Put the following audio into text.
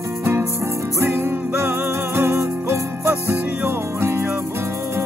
Brinda con pasión y amor.